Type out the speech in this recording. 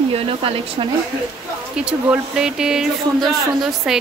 Yellow কালেকশনে কিছু gold প্লেটের সুন্দর সুন্দর সেট।